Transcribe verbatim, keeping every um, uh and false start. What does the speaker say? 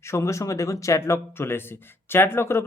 সঙ্গে সঙ্গে দেখুন চ্যাট লক চলে এসেছে। চ্যাট লকের।